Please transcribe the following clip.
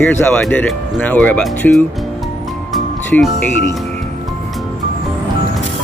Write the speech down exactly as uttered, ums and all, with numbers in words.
Here's how I did it. Now we're about two, two eighty.